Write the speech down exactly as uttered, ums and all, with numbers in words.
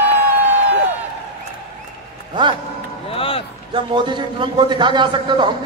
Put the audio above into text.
हाँ? जब मोदी जी ट्रम्प को दिखा के आ सकते तो हम।